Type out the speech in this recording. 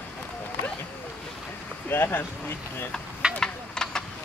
Garanti.